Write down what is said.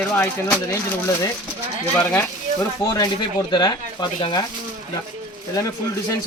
1500 அந்த ரேஞ்சில் உள்ளது. இங்கே பாருங்க, வெறும் 495 போட்டு தரேன், பார்த்துக்கோங்க. இந்தா, எல்லாமே ஃபுல் டிசைன்ஸ்.